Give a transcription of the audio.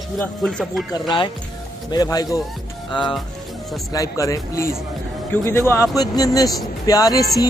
पूरा full support कर रहा है। मेरे भाई को सब्सक्राइब करें प्लीज़, क्योंकि देखो आपको इतने इतने प्यारे सीन।